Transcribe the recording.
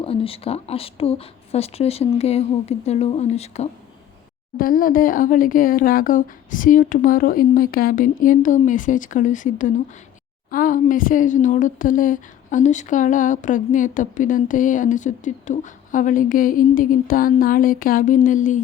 ಅನುಷ್ಕಾ. ಅಷ್ಟು ಫ್ರಸ್ಟ್ರೇಷನ್ಗೆ ಹೋಗಿದ್ದಳು ಅನುಷ್ಕಾ. ಅದಲ್ಲದೆ ಅವಳಿಗೆ Raghav "See you tomorrow in my cabin" ಎಂದು ಮೆಸೇಜ್ ಕಳುಹಿಸಿದ್ದನು. ಆ ಮೆಸೇಜ್ ನೋಡುತ್ತಲೇ ಅನುಷ್ಕಾಳ ಪ್ರಜ್ಞೆ ತಪ್ಪಿದಂತೆಯೇ ಅನಿಸುತ್ತಿತ್ತು ಅವಳಿಗೆ. ಇಂದಿಗಿಂತ ನಾಳೆ ಕ್ಯಾಬಿನ್ನಲ್ಲಿ.